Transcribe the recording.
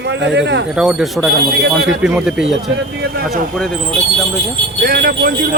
এই দেখুন, এটাও 150 টাকার মধ্যে, 150-র মধ্যে পেয়ে যাচ্ছেন। আচ্ছা, উপরে দেখুন, ওটা কী দাম রয়েছে?